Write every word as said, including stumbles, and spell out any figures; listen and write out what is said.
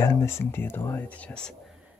Gelmesin diye dua edeceğiz.